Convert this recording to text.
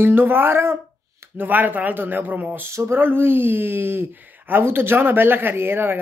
Il Novara tra l'altro neopromosso, però lui ha avuto già una bella carriera, ragazzi.